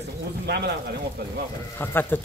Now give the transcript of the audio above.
O'zim mana bilan qarang, orqaga, mana qarang. Haqiqatda.